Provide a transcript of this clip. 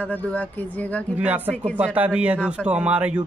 ज़्यादा दुआ कीजिएगा कि आप सबको पता भी है दोस्तों, हमारा।